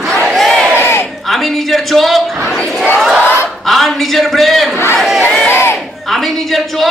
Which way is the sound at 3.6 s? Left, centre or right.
Centre.